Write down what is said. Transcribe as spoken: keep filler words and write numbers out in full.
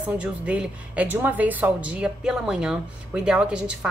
De uso dele é de uma vez só ao dia, pela manhã. O ideal é que a gente faça